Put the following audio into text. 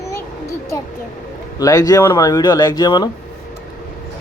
Like చేయమను, మన video like చేయమను.